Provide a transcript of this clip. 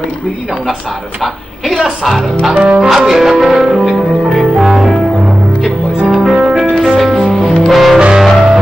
Inquilina una sarta e la sarta aveva come protettore un uomo che poi se ne andò via senza.